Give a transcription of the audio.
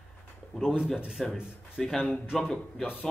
Would always be at your service. So you can drop your song.